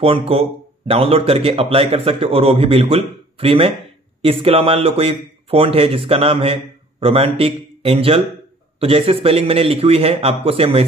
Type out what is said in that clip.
Font को download करके apply कर सकते हो और वो भी बिल्कुल फ्री में। इसके अलावा मान लो कोई फॉन्ट है जिसका नाम है रोमांटिक एंजल, तो जैसे स्पेलिंग मैंने लिखी हुई है आपको सेम।